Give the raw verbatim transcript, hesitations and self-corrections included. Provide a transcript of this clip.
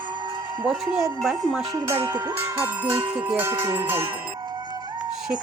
বছরে একবার মাসির বাড়ি থেকে সাত দিন থেকে আসে তিন ভাই বোন।